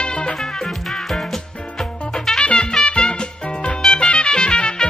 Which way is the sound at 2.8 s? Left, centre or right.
Left.